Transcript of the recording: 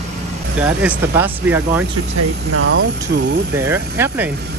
That is the bus we are going to take now to their airplane.